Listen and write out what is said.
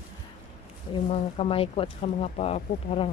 Yung mga kamay ko at saka mga paa ko parang